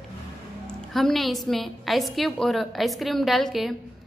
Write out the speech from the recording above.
हमने इसमें ice cube और आइसक्रीम डाल के।